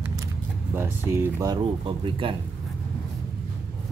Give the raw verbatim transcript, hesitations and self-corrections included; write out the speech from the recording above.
Masih baru pabrikan.